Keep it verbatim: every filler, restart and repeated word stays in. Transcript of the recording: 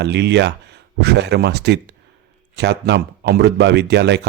લીલિયા શહેરમાં સ્થિત ખ્યાતનામ અમૃતબા વિદ્યાલય.